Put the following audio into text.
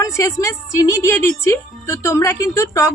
শেষমেশ চিনি দিয়ে দিচ্ছি। তো তোমরা কিন্তু টক